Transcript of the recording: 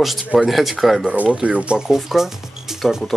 Можете понять, камера. Вот ее упаковка. Так вот.